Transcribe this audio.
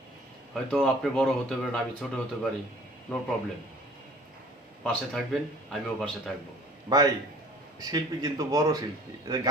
হয়তো আপনি বড় হতে পারেন, আমি ছোট হতে পারি, নো প্রবলেম। পাশে থাকবেন, আমিও পাশে থাকবো। ভাই, শিল্পী কিন্তু বড় শিল্পী।